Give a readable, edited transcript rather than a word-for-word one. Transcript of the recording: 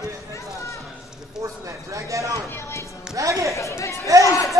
You're forcing that. Drag that arm. Drag it. Hey!